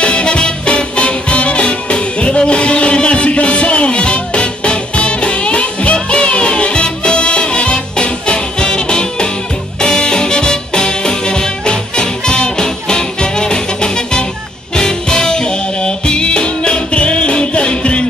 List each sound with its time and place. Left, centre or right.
0.0 s music: left